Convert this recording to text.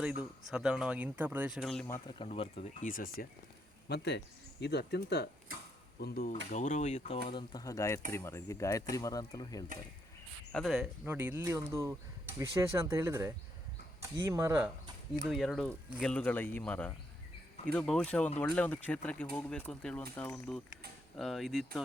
ಇದು ಸಾಧಾರಣವಾಗಿ ಇಂಥ ಪ್ರದೇಶಗಳಲ್ಲಿ ಮಾತ್ರ ಕಂಡುಬರ್ತದೆ ಈ ಸಸ್ಯ. ಮತ್ತು ಇದು ಅತ್ಯಂತ ಒಂದು ಗೌರವಯುತವಾದಂತಹ ಗಾಯತ್ರಿ ಮರ. ಇದಕ್ಕೆ ಗಾಯತ್ರಿ ಮರ ಅಂತಲೂ ಹೇಳ್ತಾರೆ. ಆದರೆ ನೋಡಿ, ಇಲ್ಲಿ ಒಂದು ವಿಶೇಷ ಅಂತ ಹೇಳಿದರೆ ಈ ಮರ, ಇದು ಎರಡು ಗೆಲ್ಲುಗಳ ಈ ಮರ, ಇದು ಬಹುಶಃ ಒಂದು ಒಳ್ಳೆಯ ಒಂದು ಕ್ಷೇತ್ರಕ್ಕೆ ಹೋಗಬೇಕು ಅಂತ ಹೇಳುವಂತಹ ಒಂದು ಇದಿತ್ತು.